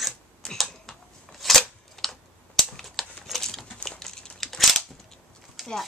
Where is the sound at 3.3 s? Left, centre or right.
Centre.